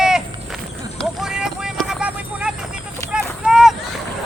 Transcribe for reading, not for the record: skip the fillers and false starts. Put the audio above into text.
Kukunin na po yung mga baboy po natin dito sa Promised Land.